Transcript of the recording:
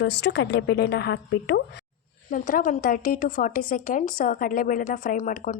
ಅಷ್ಟು ಕಡಲೆಬೇಳೆನ ಹಾಕಿಬಿಟ್ಟು ನಂತರ ಒಂದು 30 to 40 seconds ಕಡಲೆಬೇಳೆನ ಫ್ರೈ ಮಾಡ್ಕೊಂಡು.